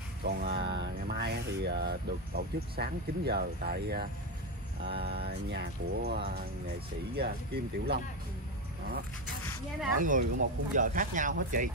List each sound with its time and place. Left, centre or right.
0.2 s a sound: right
7.2 s speech: right
9.9 s speech: right